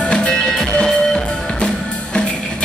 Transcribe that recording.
(no speech)